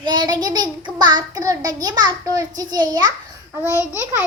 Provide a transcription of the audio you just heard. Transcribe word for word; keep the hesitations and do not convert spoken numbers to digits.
വേണമെങ്കിൽ നിങ്ങൾക്ക് മാർക്കർ ഉണ്ടെങ്കിൽ മാർക്കർ വെച്ച് ചെയ്യാം. അതായത്.